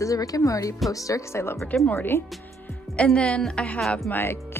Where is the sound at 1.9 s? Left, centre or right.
Left.